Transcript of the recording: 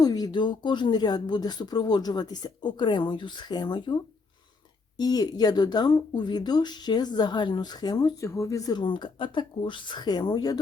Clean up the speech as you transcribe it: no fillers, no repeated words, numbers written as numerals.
У відео кожен ряд буде супроводжуватися окремою схемою, і я додам у відео ще загальну схему цього візерунка, а також схему я